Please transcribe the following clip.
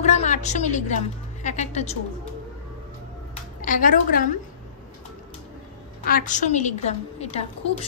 গ্রাম 800 milligram এক একটা চূড়, 11 গ্রাম 800 milligram. এটা খুব।